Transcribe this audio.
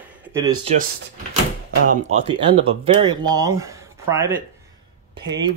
It is just at the end of a very long private paved